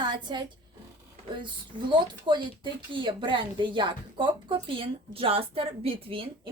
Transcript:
В лот входять такі бренди, як Cop Copin, Juster, Between.